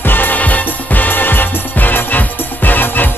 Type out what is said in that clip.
(no speech)